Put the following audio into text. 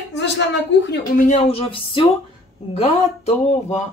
Зашла на кухню, у меня уже все готово.